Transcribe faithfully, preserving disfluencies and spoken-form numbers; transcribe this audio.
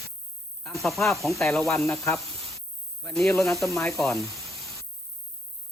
ตามสภาพของแต่ละวันนะครับ วันนี้รดน้ำต้นไม้ก่อน